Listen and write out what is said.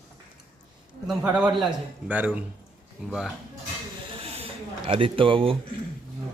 একদম ফাটাফাটি লাগছে। দারুণ, বাহ। আদিত্যবাবু।